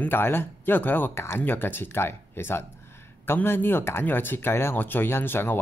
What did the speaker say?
點解呢？因為佢係一個簡約嘅設計，其實咁咧呢個簡約嘅設計呢，我最欣賞嘅位。